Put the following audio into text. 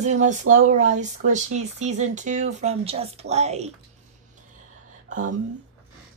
Zuma Slow Rise Squishy Season 2 from Just Play.